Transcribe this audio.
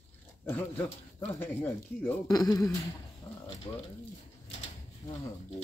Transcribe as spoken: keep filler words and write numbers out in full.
Don't, don't hang on, kilo. Ah, buddy. Ah, boy.